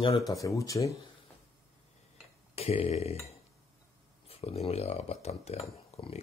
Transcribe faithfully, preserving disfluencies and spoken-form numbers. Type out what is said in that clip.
Este acebuche que lo tengo ya bastante años conmigo.